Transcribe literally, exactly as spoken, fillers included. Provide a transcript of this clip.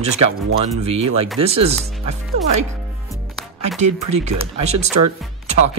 Just got one V. Like this is, I feel like I did pretty good. I should start talking.